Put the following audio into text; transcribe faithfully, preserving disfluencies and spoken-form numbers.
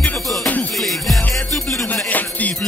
Give a fuck who flex. Now add too little when I ask these.